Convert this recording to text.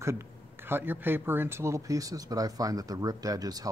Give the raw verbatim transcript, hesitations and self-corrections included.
Could cut your paper into little pieces, but I find that the ripped edges help.